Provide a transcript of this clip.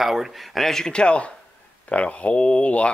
Powered, and as you can tell, got a whole lot